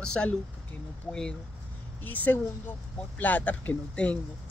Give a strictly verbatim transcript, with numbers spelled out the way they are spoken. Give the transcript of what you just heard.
Salud, porque no puedo. Y segundo, por plata, porque no tengo.